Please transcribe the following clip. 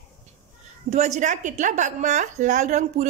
ધ્વજના કેટલા ભાગમાં લાલ રંગ પૂરો?